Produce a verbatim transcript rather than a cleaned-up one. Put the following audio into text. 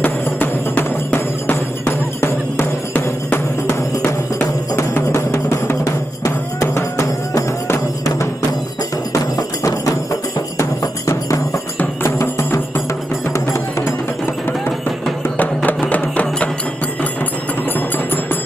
(no speech)